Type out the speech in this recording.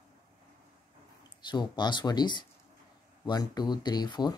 So password is 1234.